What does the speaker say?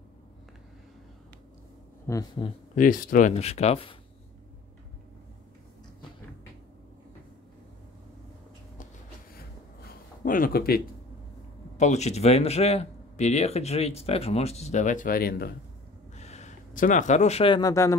Здесь встроенный шкаф. Можно купить, получить ВНЖ, переехать жить. Также можете сдавать в аренду. Цена хорошая на данный